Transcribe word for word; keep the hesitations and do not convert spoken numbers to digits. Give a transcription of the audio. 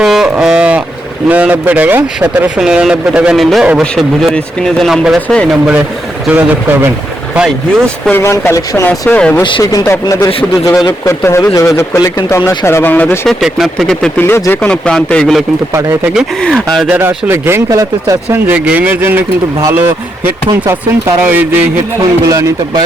নিরানব্বই টাকা। সতেরোশো নিরানব্বই টাকা নিলে অবশ্যই ভিডিওর স্ক্রিনে যে নাম্বার আছে, এই নম্বরে যোগাযোগ করবেন। ভাই, হিউজ পরিমাণ কালেকশন আছে, অবশ্যই কিন্তু আপনাদের শুধু যোগাযোগ করতে হবে। যোগাযোগ করলে কিন্তু আমরা সারা বাংলাদেশে টেকনাফ থেকে তেঁতুলিয়া যে কোনো প্রান্তে এগুলো কিন্তু পাঠিয়ে থাকি। আর যারা আসলে গেম খেলাতে চাচ্ছেন, যে গেমের জন্য কিন্তু ভালো হেডফোন চাচ্ছেন, তারাও এই যে হেডফোনগুলো নিতে পারেন।